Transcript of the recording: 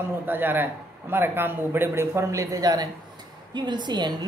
होता जा रहा है, हमारा काम वो बड़े बड़े फर्म लेते जा रहे हैं। You will see and.